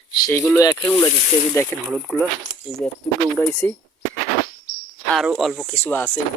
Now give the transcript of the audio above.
সেইগুলো এখন উড়াই দিচ্ছে। এই যে দেখেন হলুদগুলো, এই যে এতটুকু উড়াইছি, আরও অল্প কিছু আছে।